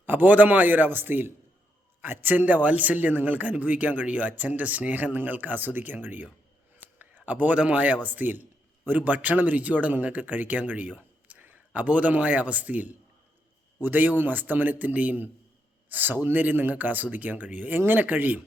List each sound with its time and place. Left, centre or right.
0.0 s a man's voice: right